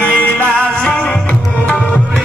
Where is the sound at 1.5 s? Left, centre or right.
Left.